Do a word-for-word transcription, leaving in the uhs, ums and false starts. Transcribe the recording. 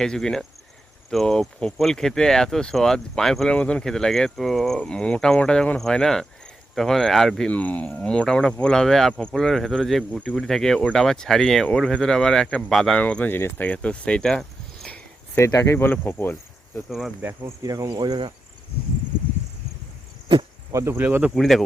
খেয়েছো কি না? তো ফোপল খেতে এত স্বাদ, পাঁই ফলের মতন খেতে লাগে। তো মোটা মোটা যখন হয় না তখন আর মোটা মোটা ফল হবে, আর ফপলের ভেতরে যে গুটি গুটি থাকে ওটা আবার ছাড়িয়ে ওর ভেতরে আবার একটা বাদামের মতন জিনিস থাকে, তো সেইটা সেইটাকেই বলে ফপল। তো তোমরা দেখো কীরকম ওই কত ফুলের কত কুঁড়ি দেখো।